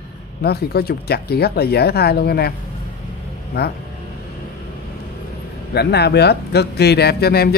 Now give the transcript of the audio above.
Nó khi có trục chặt thì rất là dễ thay luôn anh em. Đó. Rãnh ABS cực kỳ đẹp cho anh em.